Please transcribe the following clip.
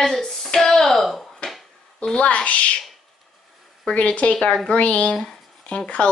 Because it's so lush, we're going to take our green and color.